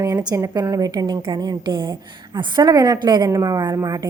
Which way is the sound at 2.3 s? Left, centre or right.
Right.